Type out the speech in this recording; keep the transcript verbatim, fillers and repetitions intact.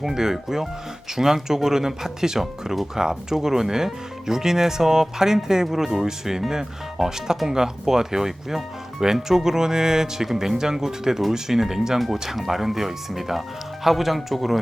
시공되어 있고요. 중앙 쪽으로는 파티션, 그리고 그 앞쪽으로는 육 인에서 팔 인 테이블을 놓을 수 있는 어, 식탁 공간 확보가 되어 있고요. 왼쪽으로는 지금 냉장고 두 대 놓을 수 있는 냉장고 장 마련되어 있습니다. 하부장 쪽으로는